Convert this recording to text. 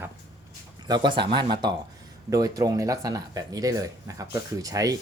เราก็สามารถมาต่อโดยตรงในลักษณะแบบนี้ได้เลยนะครับ ก็คือใช้